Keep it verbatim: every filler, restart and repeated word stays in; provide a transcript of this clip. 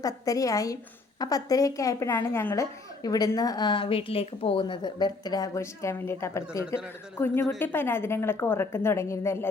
പത്തരയായി. ആ പത്തരയൊക്കെ ആയപ്പോഴാണ് ഞങ്ങൾ ഇവിടുന്ന് വീട്ടിലേക്ക് പോകുന്നത്, ബർത്ത്ഡേ ആഘോഷിക്കാൻ വേണ്ടിയിട്ട്. അപ്പോഴത്തേക്ക് കുഞ്ഞുകുട്ടി പരാതിനങ്ങളൊക്കെ ഉറക്കം തുടങ്ങിയിരുന്നു. എല്ലാ.